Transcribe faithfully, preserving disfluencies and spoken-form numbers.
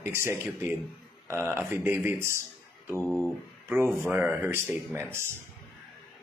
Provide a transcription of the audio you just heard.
Executed uh, affidavits to prove her, her statements.